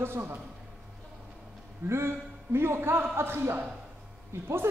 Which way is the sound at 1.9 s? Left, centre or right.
Right.